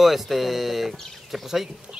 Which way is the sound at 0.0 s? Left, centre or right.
Centre.